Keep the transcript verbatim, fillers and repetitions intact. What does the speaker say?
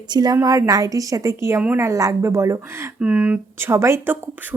ছিলাম আর নাইটির সাথে কী এমন আর লাগবে বলো, সবাই তো খুব।